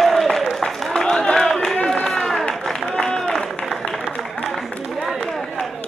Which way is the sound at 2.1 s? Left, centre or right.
Centre.